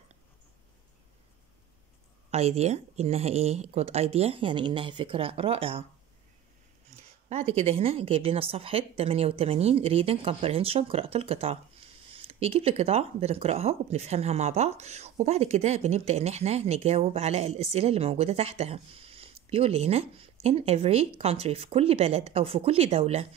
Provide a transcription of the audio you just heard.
idea، إنها إيه؟ good idea، يعني إنها فكرة رائعة. بعد كده هنا جايب لنا صفحة 88، reading comprehension، قراءة القطعة. بيجيب لي قطعة بنقرأها وبنفهمها مع بعض، وبعد كده بنبدأ إن إحنا نجاوب على الأسئلة اللي موجودة تحتها. بيقول لي هنا in every country، في كل بلد أو في كل دولة.